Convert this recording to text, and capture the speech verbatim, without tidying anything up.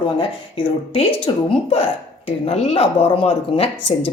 இதோட டேஸ்ட் ரொம்ப நல்லா அபாரமாக இருக்குங்க. செஞ்சு.